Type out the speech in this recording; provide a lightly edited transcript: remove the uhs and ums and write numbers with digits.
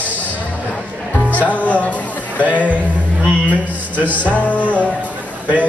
Cellophane, Mr. Cellophane.